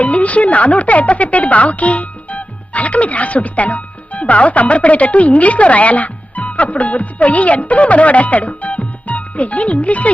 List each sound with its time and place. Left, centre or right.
0.0 s speech: left